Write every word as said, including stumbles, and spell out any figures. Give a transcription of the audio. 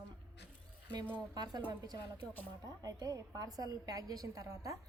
మేము పార్సల్ పంపించే వాళ్ళకి ఒక మాట. అయితే పార్సల్ ప్యాక్ చేసిన తర్వాత.